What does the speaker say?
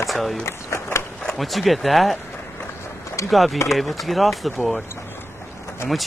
I tell you. Once you get that, you gotta be able to get off the board. And once